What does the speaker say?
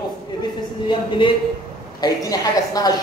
of epiphyseal plate هيديني حاجة اسمها.